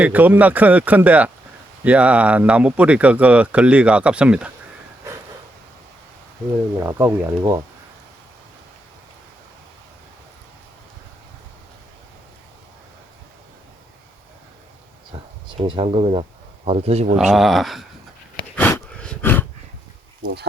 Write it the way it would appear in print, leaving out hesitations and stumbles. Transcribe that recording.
겁나 큰데, 야, 나무 뿌리 걸리가 아깝습니다. 이건 아까운 게 아니고. 자, 생생한 거 그냥 바로 드셔보십시오. 아. 뭐.